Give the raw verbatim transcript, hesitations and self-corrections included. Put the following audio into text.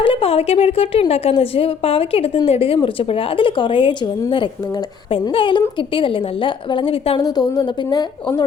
രാവിലെ പാവയ്ക്ക മെഴുക്കുവരട്ടി ഉണ്ടാക്കാന്ന് വെച്ച് പാവയ്ക്ക എടുത്ത് നെടുകെ മുറിച്ചപ്പോഴാണ് അതിൽ കുറേ ചുവന്ന രത്നങ്ങൾ. അപ്പം എന്തായാലും കിട്ടിയതല്ലേ, നല്ല വിളഞ്ഞ വിത്താണെന്ന് തോന്നുന്നു. പിന്നെ ഒന്ന്.